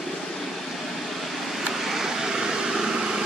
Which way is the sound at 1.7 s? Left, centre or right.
Centre.